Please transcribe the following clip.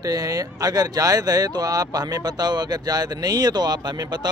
हैं, अगर जायज़ है तो आप हमें बताओ, अगर जायज़ नहीं है तो आप हमें बताओ।